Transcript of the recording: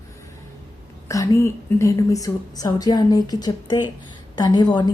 కానీ నేను మీ శౌర్య అన్నయ్యకి చెప్తే తనే వార్నింగ్.